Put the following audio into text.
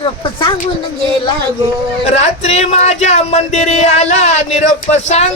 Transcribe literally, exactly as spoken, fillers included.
सांगून गेला गो. रात्री माझ्या मंदिरी आला, निरोप सांग.